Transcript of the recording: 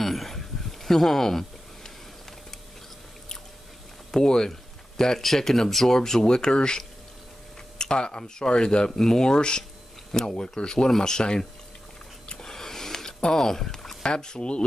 Boy, that chicken absorbs the Wickers. I'm sorry, the Moores. No Wickers. What am I saying? Oh, absolutely.